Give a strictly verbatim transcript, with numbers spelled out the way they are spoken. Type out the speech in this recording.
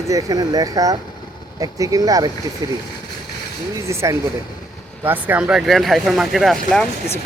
যে এখানে লেখা একটি কিনলে আরেকটি ফ্রি, ওই যে সাইনবোর্ডে। তো আজকে আমরা গ্র্যান্ড হাইপার মার্কেটে আসলাম কিছু।